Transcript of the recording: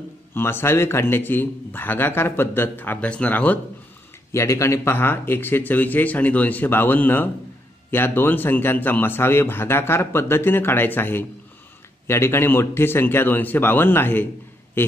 मसावी काढण्याची भागाकार पद्धत अभ्यासणार आहोत. या ठिकाणी पहा, 144 आणि 252 या दोन संख्यांचा मसावी भागाकार पद्धतीने काढायचा आहे. या ठिकाणी मोठी संख्या 252 आहे.